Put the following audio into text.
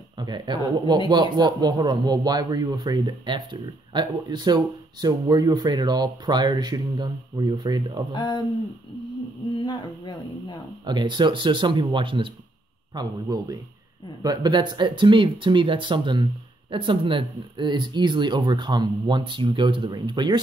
Okay. Well, hold on. Well, why were you afraid after? So were you afraid at all prior to shooting a gun? Were you afraid of them? Not really, no. Okay, so some people watching this probably will be, but that's to me that's something that is easily overcome once you go to the range. But you're